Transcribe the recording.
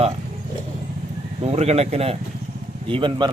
നൂറുകണക്കിന് ജീവൻ.